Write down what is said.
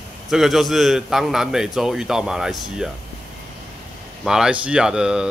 这个就是当南美洲遇到马来西亚，马来西亚的。